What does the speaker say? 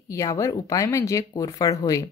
यावर उपाय म्हणजे कोरफड होय.